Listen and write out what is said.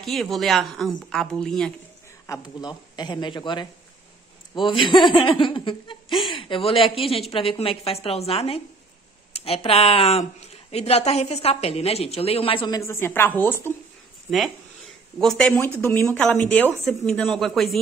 Aqui, eu vou ler a bulinha, a bula, ó. É remédio agora, é? Vou ver. Eu vou ler aqui, gente, pra ver como é que faz pra usar, né? É pra hidratar e refrescar a pele, né, gente? Eu leio mais ou menos assim, é pra rosto, né? Gostei muito do mimo que ela me deu, sempre me dando alguma coisinha.